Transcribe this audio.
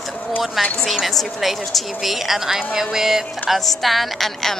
Ward Magazine and Superlative TV, and I'm here with Stan and Emma.